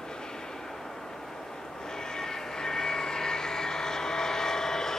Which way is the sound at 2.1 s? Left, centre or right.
Left.